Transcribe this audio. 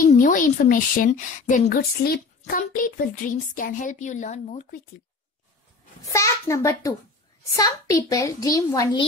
New information, then good sleep complete with dreams can help you learn more quickly. Fact number 2. Some people dream only